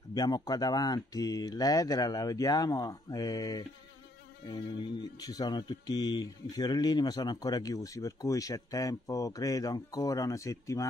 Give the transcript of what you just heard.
Abbiamo qua davanti l'edera, la vediamo, ci sono tutti i fiorellini ma sono ancora chiusi, per cui c'è tempo, credo ancora una settimana.